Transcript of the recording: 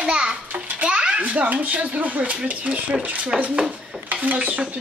Да. Да? Да, мы сейчас другой противяшочек возьмем. У нас что-то